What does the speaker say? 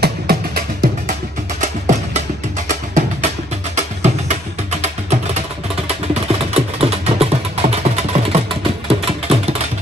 (no speech)